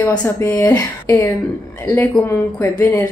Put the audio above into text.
Sapere. E lei comunque venerdì.